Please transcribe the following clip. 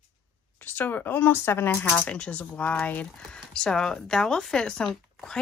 Just over almost 7.5 inches wide. So that will fit some quite